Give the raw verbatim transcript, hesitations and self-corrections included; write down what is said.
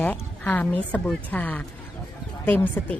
และอามิสบูชา เต็มสติ